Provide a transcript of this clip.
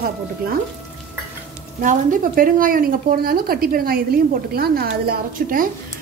போட்டுக்கலாம். நான் வந்து இப்போ பெருங்காயம் நீங்கள் போடுறதாலும் கட்டி பெருங்காயம் இதுலேயும் போட்டுக்கலாம். நான் அதில் அரைச்சிட்டேன்.